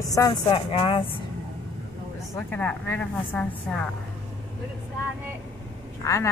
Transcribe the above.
Sunset, guys. Just look at that beautiful sunset. Look at the sky, Nick. I know.